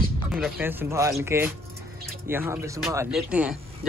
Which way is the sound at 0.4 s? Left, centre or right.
Centre.